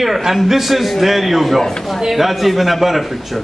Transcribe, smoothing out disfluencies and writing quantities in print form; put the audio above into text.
Here, and this is, there you go. That's even a better picture.